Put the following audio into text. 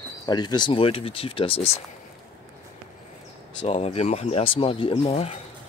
Weil ich wissen wollte, wie tief das ist. So, aber wir machen erstmal wie immer.